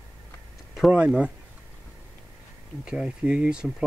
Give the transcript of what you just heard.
Primer. Okay, if you use some